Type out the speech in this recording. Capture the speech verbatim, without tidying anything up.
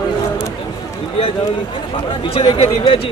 दिव्या जी पीछे देखिए, दिव्या जी।